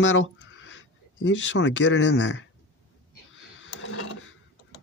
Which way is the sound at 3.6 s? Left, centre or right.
Left.